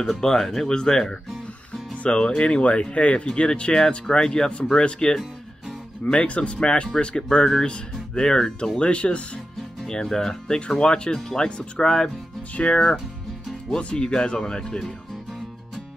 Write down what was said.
The bun, it was there. So anyway, hey, if you get a chance, grind you up some brisket, make some smashed brisket burgers. They are delicious. And thanks for watching. Like, subscribe, share. We'll see you guys on the next video.